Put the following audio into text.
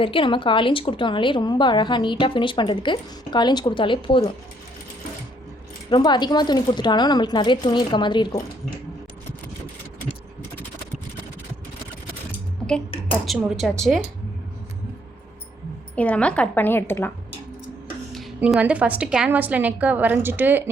வரைக்கும் நம்ம 1/4 இன்ச் கொடுத்தோம்னாலே ரொம்ப அழகாக நீட்டாக ஃபினிஷ் பண்ணுறதுக்கு 1/4 இன்ச் கொடுத்தாலே போதும். ரொம்ப அதிகமாக துணி கொடுத்துட்டாலும் நம்மளுக்கு நிறைய துணி இருக்க மாதிரி இருக்கும். ஓகே, தச்சு முடிச்சாச்சு. இதை நம்ம கட் பண்ணி எடுத்துக்கலாம். நீங்கள் வந்து ஃபஸ்ட்டு கேன்வாஸில் நெக்கை வரைஞ்சிட்டு.